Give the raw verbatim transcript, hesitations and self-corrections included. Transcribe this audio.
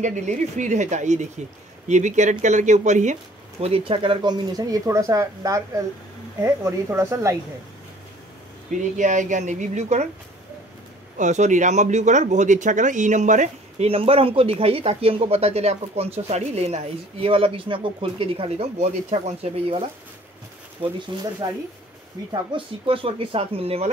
Delivery free रहता है। ये देखिए, ये भी कैरेट कलर के ऊपर ही है, बहुत ही अच्छा कलर कॉम्बिनेशन। ये थोड़ा सा डार्क है और ये थोड़ा सा लाइट है। फिर ये क्या आएगा, navy blue colour, sorry Rama blue colour, बहुत ही अच्छा कलर। ई नंबर है, ये नंबर हमको दिखाइए ताकि हमको पता चले आपको कौन सा साड़ी लेना है। ये वाला पीस मैं आपको खोल के दिखा देता हूँ, बहुत ही अच्छा कॉन्सेप्ट है ये वाला, बहुत ही सुंदर साड़ी विथ आपको सीक्वेंस वर्क के साथ मिलने वाला।